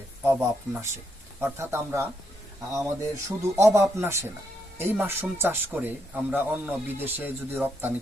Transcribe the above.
অভাব নাশে। অর্থাৎ আমরা আমাদের শুধু অভাব নাশে না, এই মাশরুম চাষ করে আমরা অন্য বিদেশে যদি রপ্তানি।